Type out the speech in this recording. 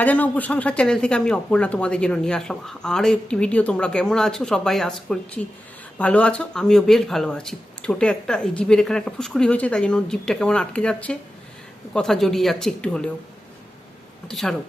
সাজানো অপুর সংসার চ্যানেল থেকে আমি অপর্ণা তোমাদের জন্য নিয়ে আসলাম আরও একটি ভিডিও। তোমরা কেমন আছো সবাই? আশা করছি ভালো আছো, আমিও বেশ ভালো আছি। ছোটো একটা এই জিভের এখানে একটা ফুসকুড়ি হয়েছে, তাই জন্য জিভটা কেমন আটকে যাচ্ছে, কথা জড়িয়ে যাচ্ছে একটু হলেও, তো ছাড়ো।